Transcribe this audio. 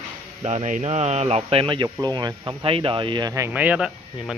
Đời này nó lọt tem nó dục luôn rồi, không thấy đời hàng mấy hết á. Nhưng mình.